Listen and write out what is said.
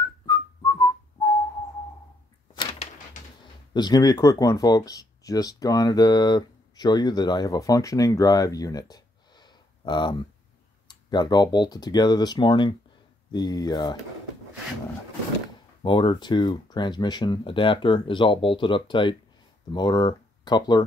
This is going to be a quick one, folks. Just wanted to show you that I have a functioning drive unit. Got it all bolted together this morning. The motor to transmission adapter is all bolted up tight. The motor coupler